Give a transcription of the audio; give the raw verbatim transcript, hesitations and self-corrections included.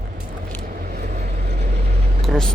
Крос.